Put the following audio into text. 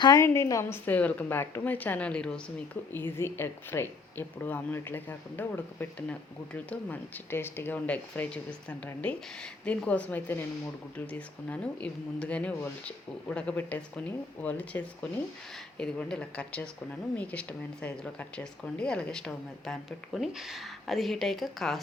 Hi అండి, నమస్తే. Welcome back to my channel. ఈరోజు మీకు easy egg fry, ఎప్పుడు ఆమ్లెట్లే కాకుండా ఉడకపెట్టిన గుడ్లతో మంచి టేస్టీగా ఉండే ఎగ్ ఫ్రై చూపిస్తాను రండి. దీనికోసం అయితే నేను 3 గుడ్లు తీసుకున్నాను. ఇవి ముందుగానే ఉడకబెట్టేసుకుని చేసుకొని ఇదిగోండి ఇలా కట్ చేసుకున్నాను. మీకు ఇష్టమైన సైజులో కట్ చేసుకోండి. అలాగే స్టవ్ మీద ప్యాన్ పెట్టుకుని అది హీట్ అయ్యాక కాస్త